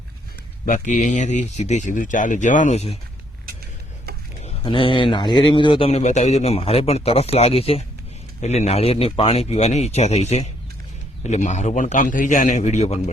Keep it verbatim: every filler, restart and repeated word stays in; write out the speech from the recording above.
બાકી અહીંયાથી સીધે સીધું ચાલુ જવાનું છે. અને નાળિયેરી મિત્રો તમને બતાવી દઉં કે મારે પણ તરસ લાગે છે, એટલે નાળિયેરની પાણી પીવાની ઈચ્છા થઈ છે, એટલે મારું પણ કામ થઈ જાય અને વિડીયો પણ.